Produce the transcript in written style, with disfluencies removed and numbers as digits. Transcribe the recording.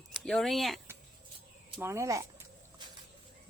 โยนไว้เงี้ย มองนี่แหละ